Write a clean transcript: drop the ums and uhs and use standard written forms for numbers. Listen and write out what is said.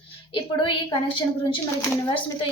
ఇప్పుడు ఈ కనెక్షన్ గురించి మరి యూనివర్స్ మీతో.